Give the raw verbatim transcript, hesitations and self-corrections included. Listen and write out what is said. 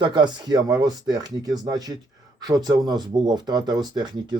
Така схема Ростехніки, значить, що це у нас було? Втрата Ростехніки.